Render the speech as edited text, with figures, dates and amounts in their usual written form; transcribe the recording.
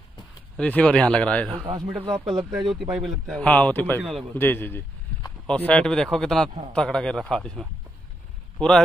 Receiver यहाँ लग रहा है। ट्रांसमीटर तो आपका लगता है जो तिपाई पे लगता है। हाँ वो तिपाई। जी जी जी। और सेट भी देखो कितना तकड़ा के रखा इसमें पूरा।